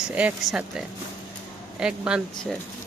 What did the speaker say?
একসাথে এক বাঞ্চে।